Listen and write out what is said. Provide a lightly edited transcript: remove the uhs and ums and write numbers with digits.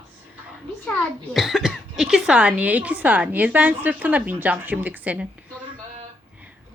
Bir saniye. 2 saniye, 2 saniye. Ben sırtına bineceğim şimdi senin.